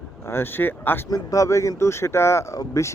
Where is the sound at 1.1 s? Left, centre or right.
Left.